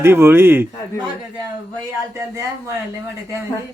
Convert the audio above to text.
साधी भोळी. मागं त्या बाई आल त्याला द्या म्हणाले म्हणे त्या म्हणे.